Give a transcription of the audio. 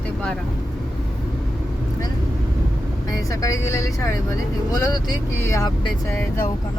ते 12 है ना. आणि सकाळी गेलेली शाळेमध्ये, ती बोलत होती की हाफ डेच आहे, जाऊ का?